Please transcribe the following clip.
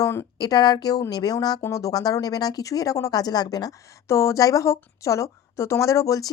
কারণ এটার আর কেউ নেবেও না, কোনো দোকানদারও নেবে না, কিছুই এটা কোনো কাজে লাগবে না। তো যাই বা হোক, চলো, তো তোমাদেরও বলছি।